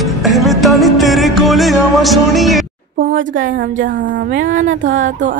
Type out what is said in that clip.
पहुंच गए हम जहां हमें आना था। तो।